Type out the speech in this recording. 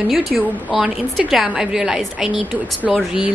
On YouTube, on Instagram, I've realized I need to explore Reels.